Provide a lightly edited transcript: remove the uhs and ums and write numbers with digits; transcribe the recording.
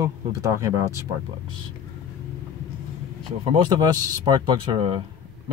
We'll be talking about spark plugs. So for most of us, spark plugs are a